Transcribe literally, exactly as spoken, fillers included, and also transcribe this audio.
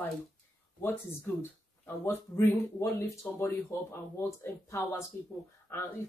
What is good and what bring, what lifts somebody up and what empowers people, and it.